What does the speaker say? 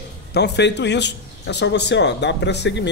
Então, feito isso, é só você, ó, dar prosseguimento.